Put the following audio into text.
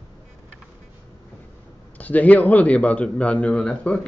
So the whole idea about neural network.